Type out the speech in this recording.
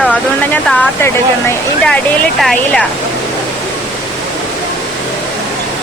അതുകൊണ്ടാണ് ഞാൻ താത്തെടുക്കുന്നത്. ഇതിന്റെ അടിയിൽ ടൈലാ.